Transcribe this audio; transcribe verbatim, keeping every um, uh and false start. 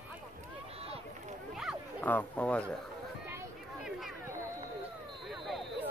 Oh, what was it?